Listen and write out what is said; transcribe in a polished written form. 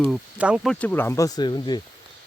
땅벌집을 안 봤어요. 근데.